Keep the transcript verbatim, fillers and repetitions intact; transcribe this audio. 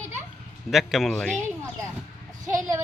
দেখ কেমন লাগে। সেই মজা, সেই লেভেল।